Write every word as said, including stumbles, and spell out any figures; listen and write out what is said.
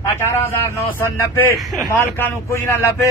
अठारह हजार नौ सौ नब्बे, मालका नूं कुछ ना लभे।